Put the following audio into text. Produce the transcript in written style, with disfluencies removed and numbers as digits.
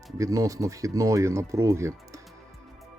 Відносно вхідної напруги.